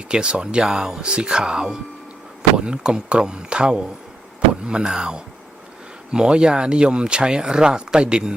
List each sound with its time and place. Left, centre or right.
0.1 s speech: centre